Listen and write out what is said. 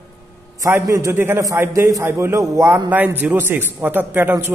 5 minute, যদি এখানে 5 দেই, 5 হইলো 1906, অর্থাৎ প্যাটার্ন।